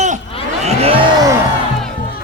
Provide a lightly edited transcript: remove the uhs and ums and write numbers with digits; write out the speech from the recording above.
아니요.